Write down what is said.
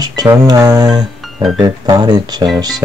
Tonight, everybody just.